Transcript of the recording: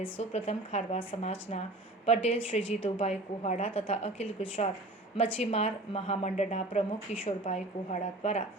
સૌપ્રથમ ખારવા સમાજના પટેલ શ્રી જીતુભાઈ કુહાડા તથા અખિલ ગુજરાત મચ્છીમાર મહામંડળના પ્રમુખ કિશોરભાઈ કુહાડા દ્વારા.